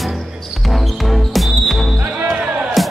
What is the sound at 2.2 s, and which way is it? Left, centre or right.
Music, right.